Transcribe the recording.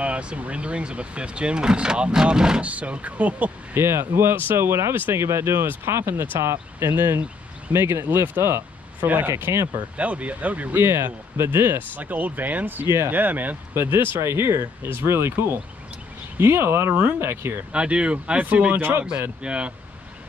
Some renderings of a fifth gen with the soft top. It looks so cool. Yeah, well, so what I was thinking about doing was popping the top and then making it lift up for like a camper. That would be really cool. But this, like the old vans? Yeah. Yeah, man. But this right here is really cool. You got a lot of room back here. I do. I have two big dogs. Truck bed. Yeah.